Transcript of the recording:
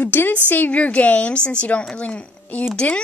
You didn't save your game since you don't really, you didn't.